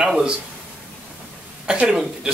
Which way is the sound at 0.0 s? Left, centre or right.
Centre.